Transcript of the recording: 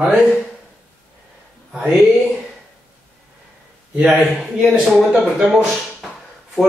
¿Vale? Ahí y ahí. Y en ese momento apretamos.